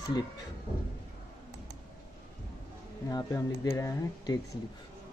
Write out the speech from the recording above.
Slip, यहाँ पे हम लिख दे रहे हैं टेक स्लिप।